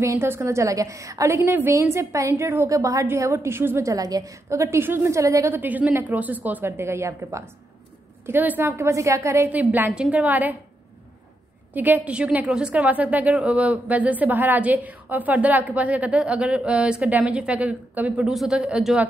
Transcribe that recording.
When था उसके अंदर चला गया। अब लेकिन ये वेन से पेनिट्रेट होकर बाहर जो है वो टिश्यूज़ में चला गया, तो अगर टिश्यूज़ में चला जाएगा तो टिश्यूज़ में नेक्रोसिस कॉज कर देगा ये आपके पास, ठीक है। तो इसमें आपके पास क्या कर रहा है, तो ये ब्लांचिंग करवा रहा है, ठीक है, टिश्यू की नेक्रोसिस करवा सकता है अगर वेजल से बाहर आ जाए। और फर्दर आपके पास क्या कहता है, अगर इसका डैमेज इफेक्ट कभी प्रोड्यूस होता है जो।